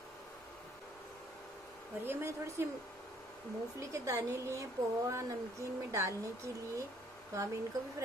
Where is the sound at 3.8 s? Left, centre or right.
Right.